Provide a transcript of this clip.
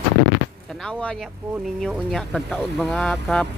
Tanawa niya ko ninyo unya tagtaod, mga.